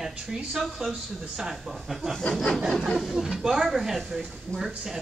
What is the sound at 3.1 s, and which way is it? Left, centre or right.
Speech, centre.